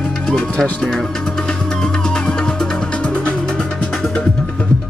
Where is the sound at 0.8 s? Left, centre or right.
Centre.